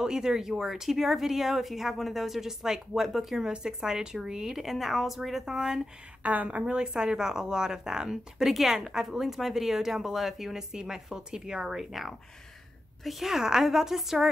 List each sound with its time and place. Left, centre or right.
0.0 s speech: centre
6.2 s a woman's voice: right
6.6 s speech: centre